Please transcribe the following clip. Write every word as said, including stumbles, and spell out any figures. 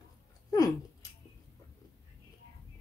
Hmm.